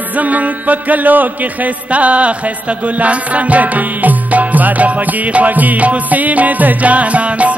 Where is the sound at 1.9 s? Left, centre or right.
Right.